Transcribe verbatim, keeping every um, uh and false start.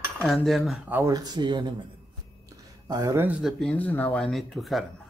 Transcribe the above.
And then I will see you in a minute. I rinse the beans, now I need to cut them.